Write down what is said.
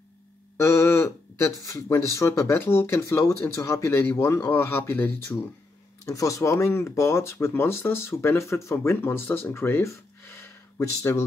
That when destroyed by battle can float into Harpie Lady 1 or Harpie Lady 2. And for swarming the board with monsters who benefit from wind monsters in grave, which they will